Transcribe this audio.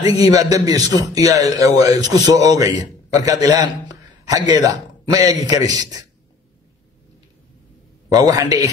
Adigiibaa dembi isku soo oogaya. Markaad Ilhaan xaggeeda ma eegi karaysid, waa waxaan dhici.